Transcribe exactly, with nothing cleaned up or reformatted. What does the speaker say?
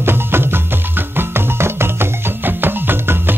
(no speech)